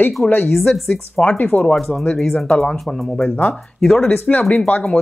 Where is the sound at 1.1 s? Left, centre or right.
Left.